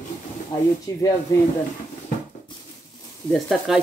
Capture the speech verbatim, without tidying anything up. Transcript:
Aí eu tive a venda desta caixa.